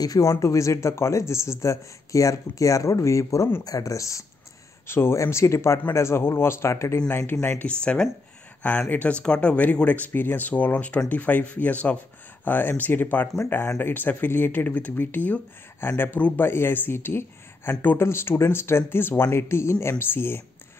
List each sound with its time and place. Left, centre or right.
0.0 s speech: left
4.8 s speech: left
7.5 s speech: centre